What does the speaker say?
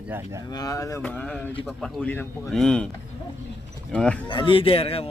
Yan, yan. Mga ano, mga di pa pahuli ng buhay. Mga Leader ka mo.